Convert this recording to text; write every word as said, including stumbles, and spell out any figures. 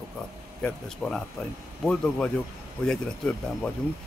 Kedves barátaim, boldog vagyok, hogy egyre többen vagyunk.